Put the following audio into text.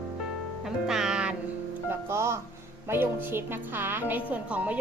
น้ำตาล แล้วก็มะยงชิดนะคะ ในส่วนของมะย